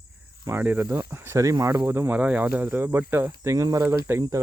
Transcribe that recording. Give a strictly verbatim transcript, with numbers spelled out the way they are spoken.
ಮಾಡಿರೋದು. ಸರಿ ಮಾಡ್ಬೋದು ಮರ ಯಾವುದಾದ್ರೂ, ಬಟ್ ತೆಂಗಿನ ಮರಗಳು ಟೈಮ್ ತಗೊಳುತ್ತೆ.